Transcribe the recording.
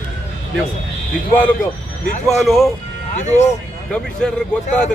ನೀವು ನಿಜವಾಗ್ಲೂ ಇದು ಕಮಿಷನರ್ ಗೊತ್ತಾದ್ರೆ.